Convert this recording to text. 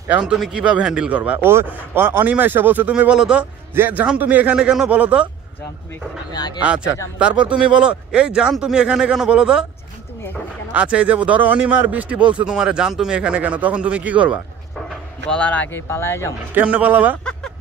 এখন তুমি কিভাবে হ্যান্ডেল করবা? ও অনিমা এসে বলছে, তুমি বলো তো যে জান তুমি এখানে কেন, বলো তো। আচ্ছা, তারপর তুমি বলো এই জান তুমি এখানে কেন, বলো তো। আচ্ছা, এই যে ধরো অনিমার বৃষ্টি বলছে তোমারে জান তুমি এখানে কেন, তখন তুমি কি করবা? বলার আগে পালায় যাবো। কেমনে পালাবা?